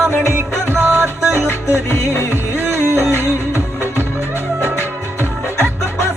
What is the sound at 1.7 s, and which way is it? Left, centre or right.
Music, left.